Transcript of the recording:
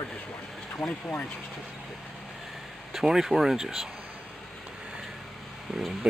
Largest one is 24 inches tip to tip. 24 inches. There's a big